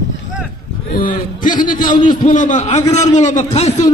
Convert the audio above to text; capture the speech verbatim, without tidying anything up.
Texnika universiteti bo'ladimi, agrar bo'ladimi, qaysi?